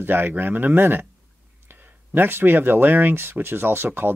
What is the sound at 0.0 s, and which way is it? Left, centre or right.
Speech, right.